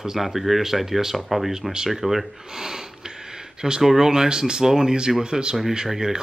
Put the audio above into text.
Is not the greatest idea, so I'll probably use my circular. Just go real nice and slow and easy with it so I make sure I get a